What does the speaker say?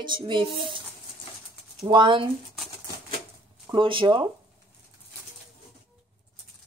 With one closure.